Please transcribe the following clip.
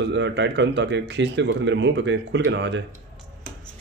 Tight कर दूँ ताकि खींचते वक्त मेरे मुंह पे कहीं खुल के ना आ जाए।